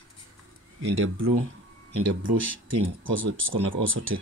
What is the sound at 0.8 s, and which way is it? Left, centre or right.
Speech, right.